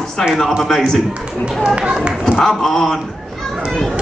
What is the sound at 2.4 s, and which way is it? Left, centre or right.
Speech, centre.